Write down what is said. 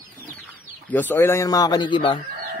Just oil lang yan mga kanikiba.